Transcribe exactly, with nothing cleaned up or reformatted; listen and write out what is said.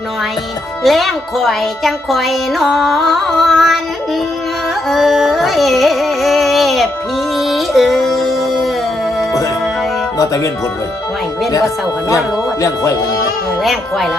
หน่อยแรงคอยจังคอยนอนเอ้ยพี่เอ้ย นอนแต่เว้นพ้นเลย ไม่เว้นว่าเศร้าก็นอนโลด เลี้ยงควายไว้นี่นะ เออแรงคอยละ